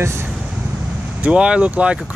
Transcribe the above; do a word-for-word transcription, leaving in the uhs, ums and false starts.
Do I look like a